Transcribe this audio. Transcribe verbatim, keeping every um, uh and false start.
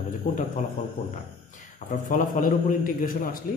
যে কোনটার ফলাফল কোনটা। আপনার ফলাফলের উপর ইন্টিগ্রেশন আসলেই।